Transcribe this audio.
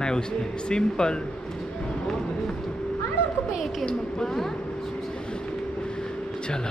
है उसने, सिंपल। चलो।